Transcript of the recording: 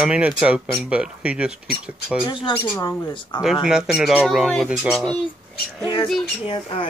I mean, it's open, but he just keeps it closed. There's nothing wrong with his eye. There's nothing at all wrong with his eye. He has eye.